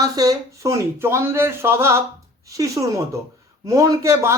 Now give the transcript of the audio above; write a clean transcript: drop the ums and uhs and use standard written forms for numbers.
আসে শনি। চন্দ্রের স্বভাব শিশুর মতো, মনকে।